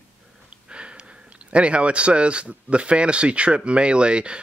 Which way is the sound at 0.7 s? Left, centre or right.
Right.